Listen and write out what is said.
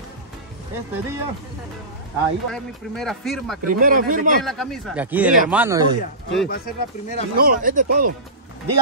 Este día. Ahí va a ser mi primera firma. Que primera firma. En la camisa. De aquí del hermano. Sí. Va a ser la primera firma. No, es de todo.